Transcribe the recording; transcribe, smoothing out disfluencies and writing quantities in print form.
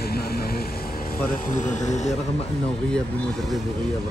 انه فريق الوداد الرياضي رغم انه غياب المدرب وغياب.